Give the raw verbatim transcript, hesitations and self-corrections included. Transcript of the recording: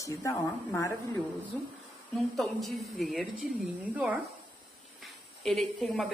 Ó, maravilhoso. Num tom de verde lindo, ó. Ele tem uma